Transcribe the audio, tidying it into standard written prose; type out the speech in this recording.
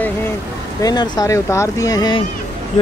हैं, बैनर सारे उतार दिए हैं। जो।